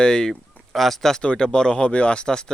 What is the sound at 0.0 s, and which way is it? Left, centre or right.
Speech, left.